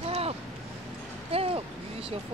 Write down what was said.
Help! Help! You use your phone.